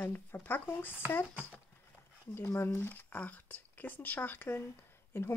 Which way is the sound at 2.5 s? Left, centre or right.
Left.